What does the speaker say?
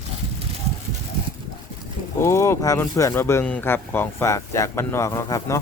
โอ้ พาเพื่อนๆ มาเบิ่งครับ ของฝากจากบ้านนอกเนาะครับเนาะ